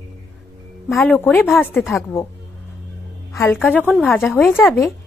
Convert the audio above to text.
ভালো করে ভাজতে থাকবো। হালকা যখন ভাজা হয়ে যাবে,